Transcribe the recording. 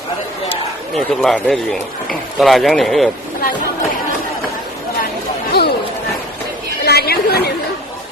นี่ทุกร้านได้จริงตลาดยังนี่เออ ตลาดยัง ตลาดยังคืนนี่คือ